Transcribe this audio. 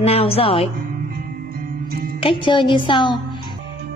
Nào giỏi. Cách chơi như sau.